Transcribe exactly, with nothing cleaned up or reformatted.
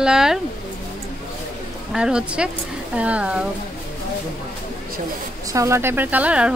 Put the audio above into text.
Colour আর হচ্ছে শ্যাওলা টাইপের কালার আর।